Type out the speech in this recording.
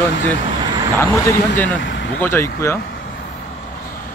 이제 나무들이 현재는 우거져 있고요.